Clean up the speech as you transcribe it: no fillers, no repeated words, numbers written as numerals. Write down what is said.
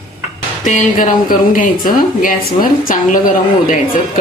तेल गरम करून घ्यायचं गॅसवर, चांगलं गरम होऊ द्यायचं.